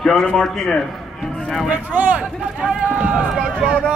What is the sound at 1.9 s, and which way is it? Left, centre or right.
Speech, right.